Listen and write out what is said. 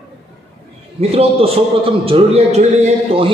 મિત્રો, તો સૌપ્રથમ જરૂરિયાત જોઈ લઈએ તો અહીં.